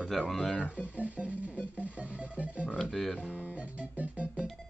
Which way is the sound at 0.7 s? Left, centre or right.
Right.